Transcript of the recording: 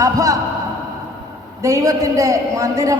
സഭ ദൈവത്തിന്റെ മന്ദിരം.